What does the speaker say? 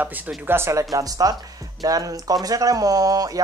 Di situ juga select dan start. Dan kalau misalnya kalian mau ya.